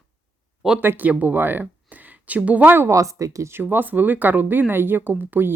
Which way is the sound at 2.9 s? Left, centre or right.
Right.